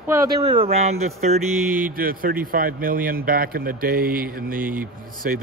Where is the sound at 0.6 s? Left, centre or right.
Right.